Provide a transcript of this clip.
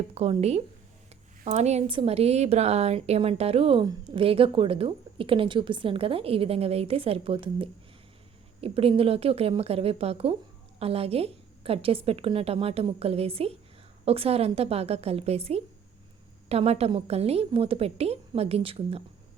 వేపుకోండి. Onions మరీ ఏమంటారు వేగకూడదు. ఇక్కడ నేను చూపిస్తున్నాను కదా, ఈ విధంగా వేగితే సరిపోతుంది. ఇప్పుడు ఇందులోకి ఒక రెమ్మ కరివేపాకు, అలాగే కట్ చేసి పెట్టుకున్న టమాటా ముక్కలు వేసి ఒకసారి అంతా బాగా కలిపేసి టమాటా ముక్కల్ని మూత పెట్టి మగ్గించుకుందాం.